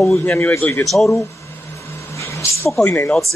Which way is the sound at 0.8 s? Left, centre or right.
Centre.